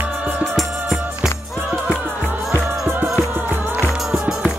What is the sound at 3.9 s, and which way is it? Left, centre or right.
Music, centre.